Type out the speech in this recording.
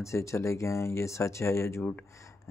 से चले गए हैं, ये सच है या झूठ?